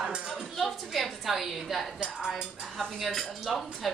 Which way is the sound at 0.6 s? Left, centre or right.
Centre.